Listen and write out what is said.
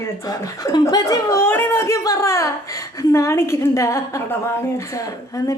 അച്ചാർ. അമ്മച്ചി ഫോണിൽ നോക്കി പറ, നാണിക്കണ്ട. കടമാങ്ങ അച്ചാർ. എന്നിട്ട്.